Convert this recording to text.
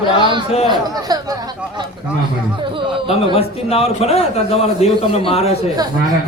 રામ છે. તમે વસ્તી ના ઓળખો ને તો તમારો દેવ તમને મારે છે.